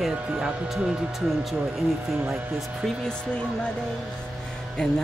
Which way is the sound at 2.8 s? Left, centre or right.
Centre.